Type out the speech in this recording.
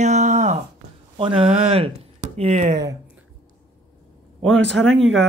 오늘 사랑이가.